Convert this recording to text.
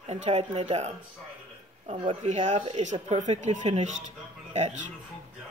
And tighten it down. And what we have is a perfectly finished edge.